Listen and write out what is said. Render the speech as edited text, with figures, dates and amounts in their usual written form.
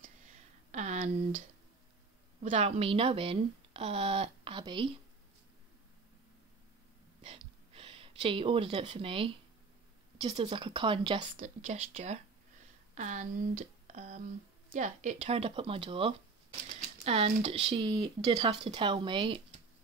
And without me knowing, Abby, she ordered it for me just as like a kind gesture, and yeah, it turned up at my door, and she did have to tell me.